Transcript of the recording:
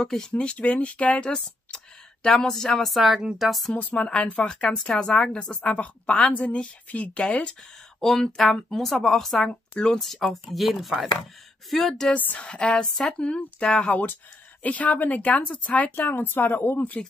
Wirklich nicht wenig Geld ist. Da muss ich einfach sagen, das muss man einfach ganz klar sagen, das ist einfach wahnsinnig viel Geld und muss aber auch sagen, lohnt sich auf jeden Fall. Für das Setten der Haut, ich habe eine ganze Zeit lang, und zwar da oben fliegt